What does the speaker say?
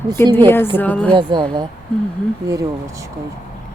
Усі ветки Підв'язала. підв'язала Угу. вірьовочкою.